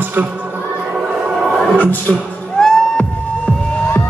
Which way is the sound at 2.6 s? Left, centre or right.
Centre.